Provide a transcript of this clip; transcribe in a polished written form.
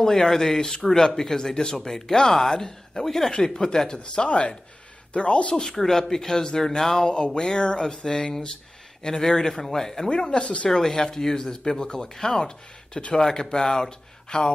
Only are they screwed up because they disobeyed God, and we can actually put that to the side. They're also screwed up because they're now aware of things in a very different way. And we don't necessarily have to use this biblical account to talk about how